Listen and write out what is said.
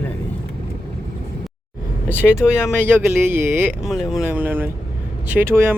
ဆေးထိုးရမယ့်ရက်ကလေးရေမလဲမလဲမလဲမလဲဆေးထိုးရ။